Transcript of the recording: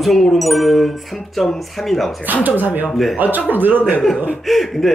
남성 호르몬은 3.3이 나오세요. 3.3이요? 네. 아, 조금 늘었네요, 그래도. 근데